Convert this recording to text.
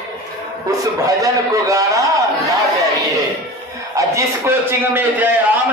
उस भजन को गाना ना चाहिए। और जिस कोचिंग में जयराम।